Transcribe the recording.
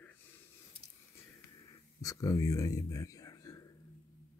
उसका व्यू है ये बैकयार्ड।